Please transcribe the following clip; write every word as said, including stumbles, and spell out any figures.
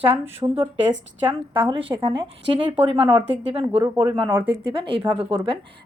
চান, সুন্দর টেস্ট চান, তাহলে সেখানে চিনির পরিমাণ অর্ধেক দিবেন, গুঁড়োর পরিমাণ অর্ধেক দিবেন, এইভাবে করবেন।